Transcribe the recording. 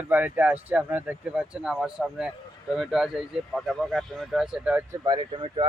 বাড়িতে আসছে, আপনারা দেখতে পাচ্ছেন আমার সামনে টমেটো আছে, এই যে পাকা পাকা টমেটো আছে, এটা হচ্ছে বাড়ির টমেটো।